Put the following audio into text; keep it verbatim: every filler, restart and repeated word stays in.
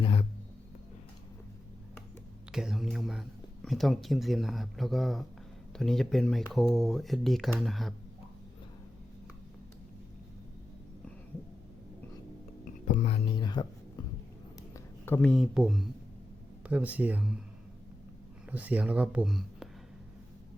นะครับ แกะตรงนี้ออกมา ไม่ต้องจิ้มซิมนะครับ แล้วก็ตัวนี้จะเป็น micro SD card นะครับ ประมาณนี้นะครับ ก็มีปุ่มเพิ่มเสียง ลดเสียงแล้วก็ปุ่ม